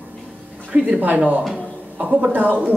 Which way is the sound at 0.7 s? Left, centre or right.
Right.